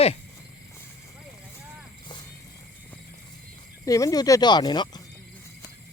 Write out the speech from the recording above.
นี่มันอยู่จ่อๆนี่เนาะ